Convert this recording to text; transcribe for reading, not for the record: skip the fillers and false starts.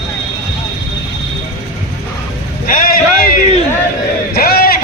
జై భీమ్! జై.